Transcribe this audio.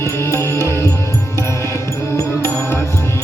এত।